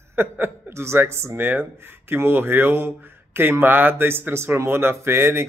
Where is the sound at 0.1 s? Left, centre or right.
Right.